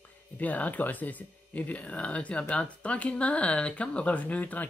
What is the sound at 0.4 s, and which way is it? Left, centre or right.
Speech, left.